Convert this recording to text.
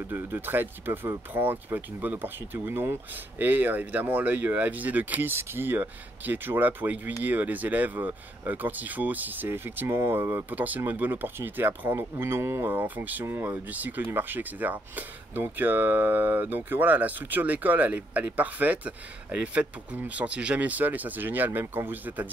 De trades qui peuvent prendre, qui peuvent être une bonne opportunité ou non. Et évidemment l'œil avisé de Chris qui est toujours là pour aiguiller les élèves quand il faut, si c'est effectivement potentiellement une bonne opportunité à prendre ou non en fonction du cycle du marché, etc. Donc voilà, la structure de l'école, elle est parfaite, elle est faite pour que vous ne vous sentiez jamais seul et ça c'est génial, même quand vous êtes à